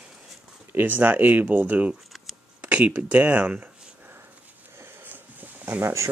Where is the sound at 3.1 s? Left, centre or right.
Right.